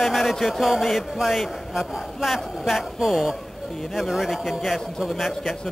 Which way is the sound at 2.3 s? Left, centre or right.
Centre.